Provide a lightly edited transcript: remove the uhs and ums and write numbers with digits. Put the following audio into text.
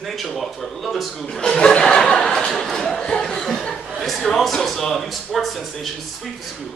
Nature walk to our beloved school ground. This year also saw a new sports sensation sweep the school.